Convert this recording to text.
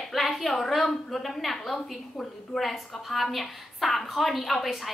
แรกที่เราเริ่มลดน้ำหนักเริ่มฟิตหุ่นหรือดูแลสุขภาพเนี่ย3ข้อนี้เอาไปใช้